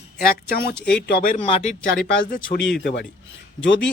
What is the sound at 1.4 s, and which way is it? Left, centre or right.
Speech, left.